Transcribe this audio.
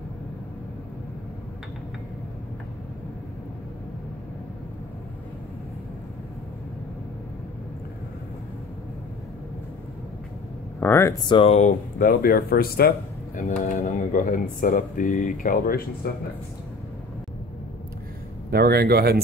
All right, so that'll be our first step, and then I'm gonna go ahead and set up the calibration stuff next. Now we're gonna go ahead and